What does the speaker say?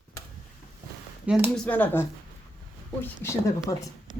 Kendimiz merak. Uy, ışığı da kapat.